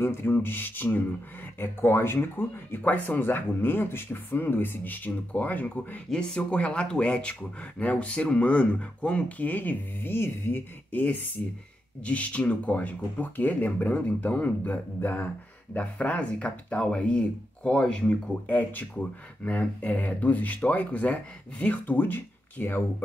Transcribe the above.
Entre um destino cósmico e quais são os argumentos que fundam esse destino cósmico e esse seu correlato ético, né? O ser humano, como que ele vive esse destino cósmico. Porque, lembrando então da frase capital aí, cósmico, ético, né, dos estoicos, é virtude, que é